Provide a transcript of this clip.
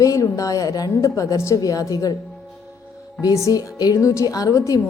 ഇവയിലുണ്ടായ രണ്ട് പകർച്ചവ്യാധികൾ. BC 763.